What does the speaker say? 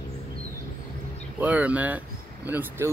Word, man. I mean, I'm still.